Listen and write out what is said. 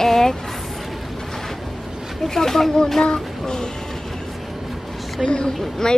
May pabango na ako. May